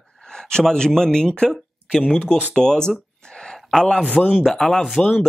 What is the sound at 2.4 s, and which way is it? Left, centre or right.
Speech, centre.